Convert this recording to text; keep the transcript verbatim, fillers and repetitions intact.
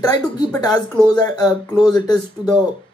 Try to keep it as close, uh, close it is to the